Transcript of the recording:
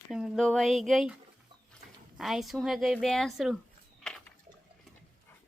દોવાઈ ગઈ. આ શું હે ગઈ બે આસરું.